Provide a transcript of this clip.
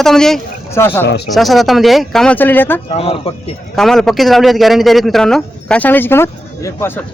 दातामध्ये आहे? सहा सहा. सहा सहा दातामध्ये आहे. कामाला चाललेली आहेत ना? कामाला पक्के. कामाला पक्केच लावली आहेत, गॅरंटी द्यायली आहेत मित्रांनो. काय सांगायची किंमत? 1.65.